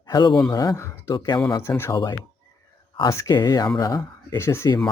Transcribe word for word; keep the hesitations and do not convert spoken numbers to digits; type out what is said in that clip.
Hello বন্ধুরা, তো কেমন আছেন সবাই? আজকে আমরা এসেছি।